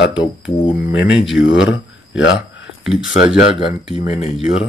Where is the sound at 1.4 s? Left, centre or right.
Left.